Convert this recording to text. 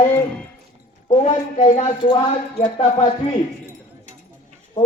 आहे पवन कैलास वाघ, इयत्ता पाचवी.